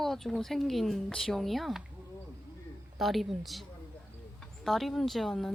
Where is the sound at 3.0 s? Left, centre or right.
Centre.